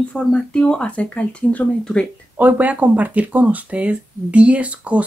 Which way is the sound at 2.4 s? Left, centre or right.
Right.